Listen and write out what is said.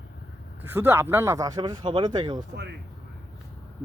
শুধু আপনার না তো, আশেপাশে সবারই তো একই অবস্থা। সবারই।